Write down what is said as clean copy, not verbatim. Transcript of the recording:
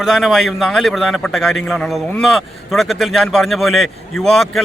പ്രധാനമായും നാല് പ്രധാനപ്പെട്ട കാര്യങ്ങളാണുള്ളത്. ഒന്ന്, തുടക്കത്തിൽ ഞാൻ പറഞ്ഞ പോലെ യുവാക്കൾ.